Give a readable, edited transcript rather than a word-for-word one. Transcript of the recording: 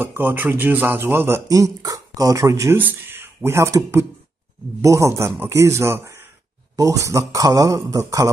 The cartridges as well, the ink cartridges, we have to put both of them, okay? So both the color